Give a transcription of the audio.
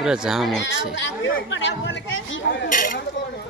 ପୁରା ଜାମ୍ ଅଛି।